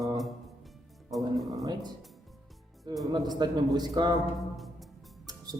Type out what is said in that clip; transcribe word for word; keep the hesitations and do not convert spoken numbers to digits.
Олени Мамець. Вона достатньо близька.